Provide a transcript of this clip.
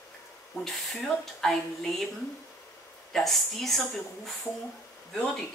Und führt ein Leben, das dieser Berufung würdig.